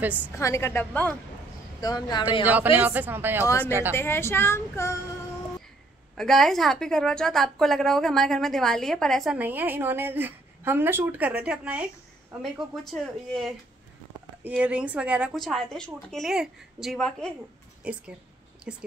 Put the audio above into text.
खाने का डब्बा, तो हम जा रहे हैं अपने ऑफिस, और मिलते हैं शाम को। गाइस हैप्पी करवा चौथ। आपको लग रहा होगा हमारे घर में दिवाली है, पर ऐसा नहीं है। इन्होंने हम ना शूट कर रहे थे अपना एक, मेरे को कुछ ये रिंग्स वगैरह कुछ आए थे शूट के लिए जीवा के, इसके।